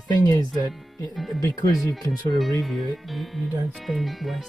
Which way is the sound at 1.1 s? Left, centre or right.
Centre.